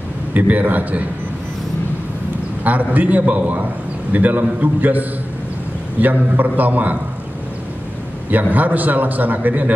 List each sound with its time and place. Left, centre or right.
0.3 s a man's voice: right
2.6 s a man's voice: right
8.3 s a man's voice: right